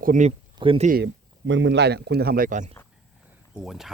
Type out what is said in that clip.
คุณมีพื้นที่หมื่นหมื่นไร่เนี่ยคุณจะทำอะไรก่อน ปลูกกัญชา